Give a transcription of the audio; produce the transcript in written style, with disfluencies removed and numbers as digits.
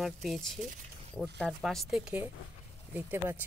পেয়েছি। ও তার পাশ থেকে দেখতে পাচ্ছি।